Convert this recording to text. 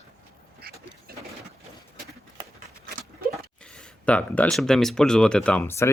Так, далі будемо використовувати там.